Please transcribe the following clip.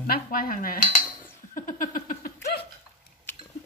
Bác quay thằng này.